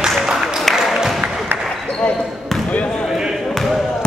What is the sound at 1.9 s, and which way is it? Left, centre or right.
Basketball bounce, left.